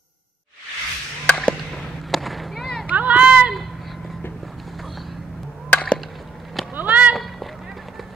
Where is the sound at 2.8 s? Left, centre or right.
Right.